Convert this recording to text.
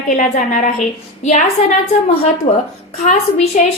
केला जाणार आहे. या सणाचं महत्त्व खास विशेष.